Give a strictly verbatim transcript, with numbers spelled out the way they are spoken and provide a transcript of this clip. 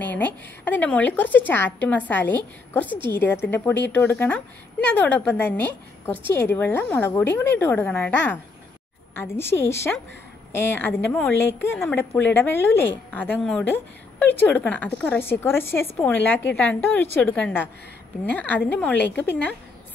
അതിന്റെ മുകളിൽ കുറച്ച് ചാറ്റ് മസാലയും കുറച്ച് ജീരകത്തിന്റെ പൊടി ഇട്ട് കൊടുക്കണം. പിന്നെ അതോടൊപ്പം തന്നെ കുറച്ച് എരിവുള്ള മുളക് പൊടിയും കൂടി ഇട്ട് കൊടുക്കണം കേട്ടോ. അതിന് ശേഷം അതിന്റെ മുകളിലേക്ക് നമ്മുടെ പുളിയുടെ വെള്ളമില്ലേ അതങ്ങോട്ട് ഒഴിച്ചു കൊടുക്കണം. അത് കുറേശ്ശെ കുറേശ്ശെ സ്പൂണിലാക്കിയിട്ടാണ് കേട്ടോ ഒഴിച്ചു കൊടുക്കണ്ട. പിന്നെ അതിന്റെ മുകളിലേക്ക് പിന്നെ